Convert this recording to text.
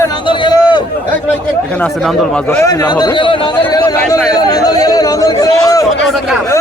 এখানে আছে নান্দল মাছ, দর্শক নিলাম হবে।